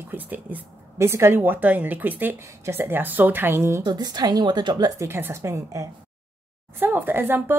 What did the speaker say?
Liquid state is basically water in liquid state, just that they are so tiny. So these tiny water droplets, they can suspend in air. Some of the example